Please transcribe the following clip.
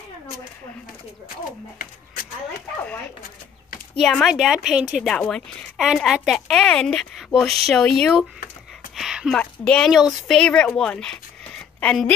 I don't know which one's my favorite. Oh, I like that white one. Yeah, my dad painted that one. And at the end, we'll show you Daniel's favorite one. And